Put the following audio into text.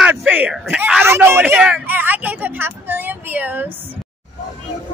Not fair. I don't know what hair. And I gave him 500,000 views.